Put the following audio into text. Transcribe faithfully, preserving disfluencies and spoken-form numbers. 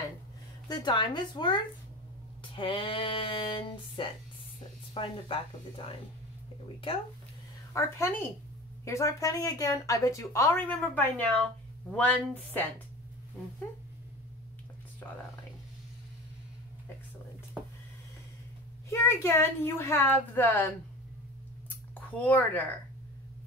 The dime is worth ten cents. Let's find the back of the dime. Here we go. Our penny. Here's our penny again. I bet you all remember by now, one cent. Mm-hmm. Let's draw that line. Excellent. Here again, you have the quarter,